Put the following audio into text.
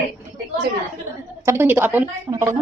Sabi ko hindi to apple. Ano tawag?